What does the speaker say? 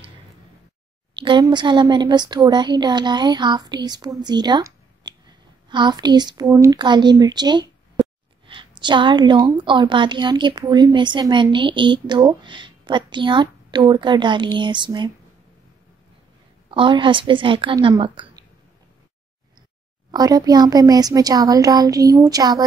गरम मसाला मैंने बस थोड़ा ही डाला है, हाफ टी स्पून ज़ीरा, हाफ टी स्पून काली मिर्चें, 4 लौंग और बादियान के फूल में से मैंने 1-2 पत्तियां तोड़कर डाली हैं इसमें, और हस्ब ज़ायका नमक। और अब यहाँ पे मैं इसमें चावल डाल रही हूँ। चावल।